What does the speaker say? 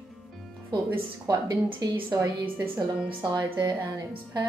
I thought this is quite minty, so I used this alongside it and it was perfect.